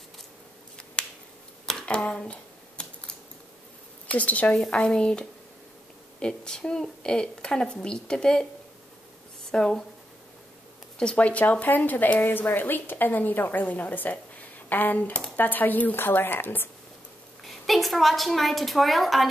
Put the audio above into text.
And just to show you, I made it too, it kind of leaked a bit. So just white gel pen to the areas where it leaked, and then you don't really notice it. And that's how you color hands. Thanks for watching my tutorial on